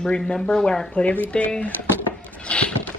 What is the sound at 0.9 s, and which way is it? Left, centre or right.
Speech, left.